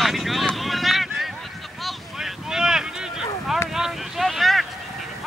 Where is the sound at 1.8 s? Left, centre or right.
Centre.